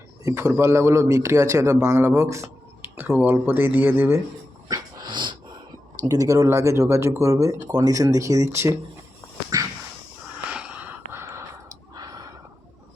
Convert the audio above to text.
এই ফোরপাল্লাগুলো বিক্রি আছে, এটা বাংলা বক্স, খুব অল্পতেই দিয়ে দেবে। যদি কারোর লাগে যোগাযোগ করবে, কন্ডিশন দেখিয়ে দিচ্ছে।